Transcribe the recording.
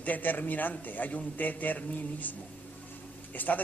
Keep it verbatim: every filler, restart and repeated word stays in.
Determinante, hay un determinismo. Está